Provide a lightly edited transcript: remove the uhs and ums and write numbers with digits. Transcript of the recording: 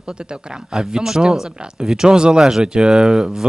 Платити окремо. Ви А від можете його чого, забрати. Від чого залежить?